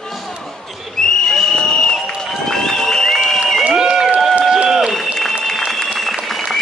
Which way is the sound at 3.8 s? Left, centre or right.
Centre.